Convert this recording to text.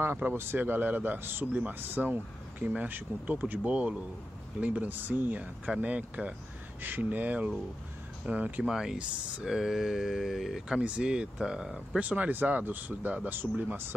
Para você, a galera da sublimação, quem mexe com topo de bolo, lembrancinha, caneca, chinelo, que mais? Camiseta, personalizados da sublimação.